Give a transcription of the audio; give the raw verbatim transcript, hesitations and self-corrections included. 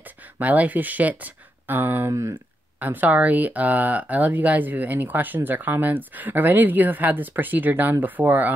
My life is shit. Um, I'm sorry. Uh, I love you guys. If you have any questions or comments, or if any of you have had this procedure done before,